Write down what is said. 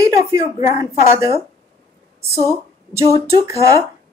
Of your grandfather. So Joe took her.